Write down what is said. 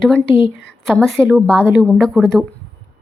ఎటువంటి సమస్యలు బాధలు ఉండకూడదు.